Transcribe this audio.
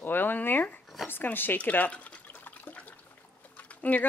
Oil in there. I'm just going to shake it up. And you're